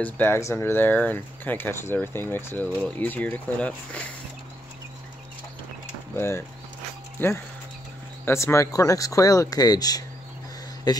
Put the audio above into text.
His bags under there and kind of catches everything, makes it a little easier to clean up. But yeah, that's my Coturnix quail cage. If